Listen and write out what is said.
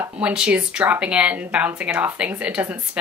When she's dropping it and bouncing it off things, it doesn't spill.